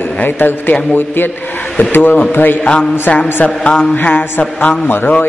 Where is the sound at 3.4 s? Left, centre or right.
Left.